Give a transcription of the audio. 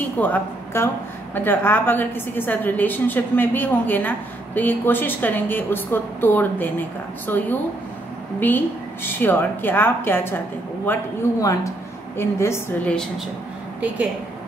को आपका मतलब आप अगर किसी के साथ रिलेशनशिप में भी होंगे ना, तो ये कोशिश करेंगे उसको तोड़ देने का। So you be sure कि आप क्या चाहते हो, what you want in this relationship, ठीक है।